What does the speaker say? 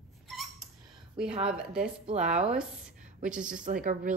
We have this blouse, which is just like a really